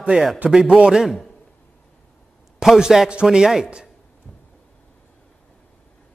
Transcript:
There to be brought in. Post Acts 28.